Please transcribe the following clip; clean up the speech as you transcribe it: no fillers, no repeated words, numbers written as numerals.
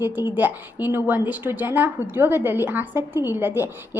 ಇದೆ. ಇನ್ನು ಒಂದಿಷ್ಟು ಜನ ಉದ್ಯೋಗದಲ್ಲಿ ಆಸಕ್ತಿ ಇಲ್ಲದೆ.